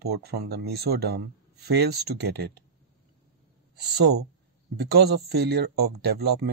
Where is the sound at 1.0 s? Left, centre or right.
Right.